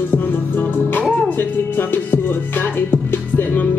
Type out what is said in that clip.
On my phone. Text me talking suicide. Set my.